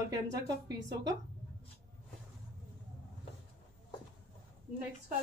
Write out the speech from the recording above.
Organza का piece होगा। Next.